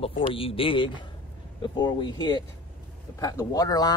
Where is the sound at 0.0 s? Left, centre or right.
Centre.